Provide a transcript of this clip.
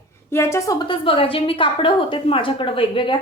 याच्यासोबतच बघा, जे मी कापडं होते माझ्याकडे वेगवेगळ्या.